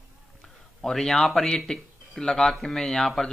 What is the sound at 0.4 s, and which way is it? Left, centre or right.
Speech, centre.